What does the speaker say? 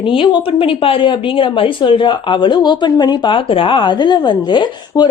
நீயே ஓபன் பண்ணி பாரு அப்படிங்கிற மாதிரி சொல்றான். அவளும் ஓபன் பண்ணி பாக்குறா. அதுல வந்து ஒரு